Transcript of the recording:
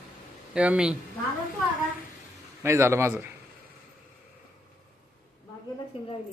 ए mummy. झालं तू आता. नाही झालं माझं. भाग्यलक्ष्मी राहिली.